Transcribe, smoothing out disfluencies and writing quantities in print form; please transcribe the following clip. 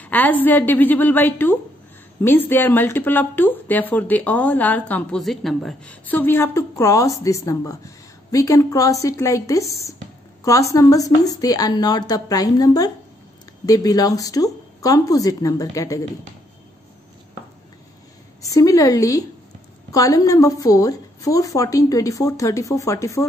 As they are divisible by 2, means they are multiple of 2, therefore they all are composite number. So we have to cross this number. We can cross it like this. Cross numbers means they are not the prime number, they belongs to composite number category. Similarly, column number 4, 4, 14, 24, 34, 44.